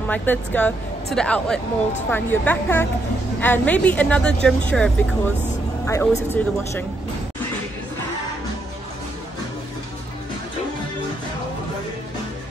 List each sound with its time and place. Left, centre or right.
0.1 s a woman's voice: centre